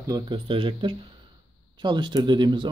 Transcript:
Farklılık gösterecektir. Çalıştır dediğimiz zaman.